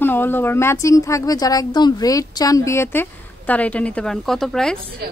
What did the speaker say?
All over matching থাকবে। যারা একদম রেড চান বিয়েতে তারা এটা নিতে পারেন। কত প্রাইস?